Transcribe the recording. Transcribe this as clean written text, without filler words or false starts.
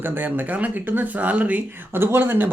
തയ്യാറുണ്ട്. കാരണം കിട്ടുന്ന സാലറി അതുപോലെ തന്നെ.